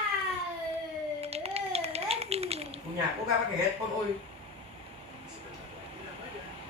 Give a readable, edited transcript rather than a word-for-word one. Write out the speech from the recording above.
Punya aku gak pakai headphone, oi.